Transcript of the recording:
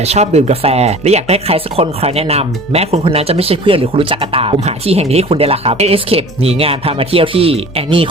ชอบดื่มกาแฟ และอยากได้ใครสักคนคอยแนะนำแม้คนคนนั้นจะไม่ใช่เพื่อนหรือคนรู้จักก็ตามผมหาที่แห่งนี้ให้คุณได้ละครับ Escape หนีงานพามาเที่ยวที่แอนนี่.